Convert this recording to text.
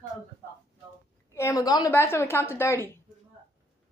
Emma, go in the bathroom and count to 30.